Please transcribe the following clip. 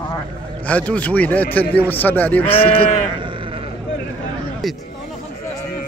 هادو زوينات اللي وصلنا عليهم السيد.